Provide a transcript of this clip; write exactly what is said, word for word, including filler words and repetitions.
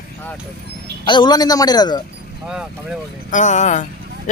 ಅದೇ ಉಲ್ಲನಿಂದ ಮಾಡಿರೋದು. ಹಾಂ, ಕಮಲೆ. ಹಾಂ ಹಾಂ.